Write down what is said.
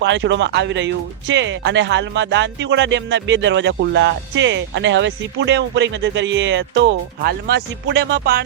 પાણી છોડવામાં આવી રહ્યું છે અને હાલમાં દાંતીવાડા ડેમના બે દરવાજા ખુલ્લા છે. અને હવે સીપુ ડેમ ઉપર એક નજર કરીએ તો હાલમાં સીપુ ડેમમાં પાણી.